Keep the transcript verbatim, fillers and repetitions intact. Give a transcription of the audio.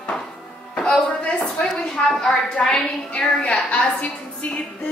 Over this way we have our dining area. As you can see,